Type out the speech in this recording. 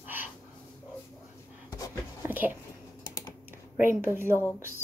Okay. Rainbow Vlogs.